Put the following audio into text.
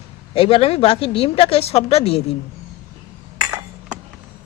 এইবার আমি বাকি ডিমটাকে সবটা দিয়ে দিন।